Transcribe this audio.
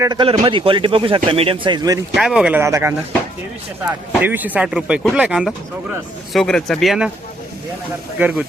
Red colour मध्ये quality बघू शकता, मीडियम साईज मध्ये. काय भाव गेला दादा कांदा? 2360. 2360 रुपये. कुठला आहे कांदा? सोग्रसचा. बियाणं घरगुती.